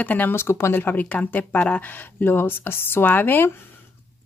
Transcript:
Tenemos cupón del fabricante para los Suave.